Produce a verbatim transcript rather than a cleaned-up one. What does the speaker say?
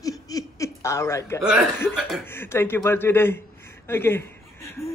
Alright, guys. Thank you for today. Okay.